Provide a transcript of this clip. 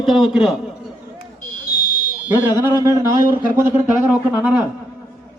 ಹೋಗಿರೋ ಹೇಳ್ರಿ, ಅದನ್ನಾರ ಹೇಳ್ರಿ. ನಾ ಇವ್ರು ಕರ್ಕೊಂಡ್ ಕಡೆ ತೆಳಗಾರ ಹೋಗ್ಕ ನಾನಾರ.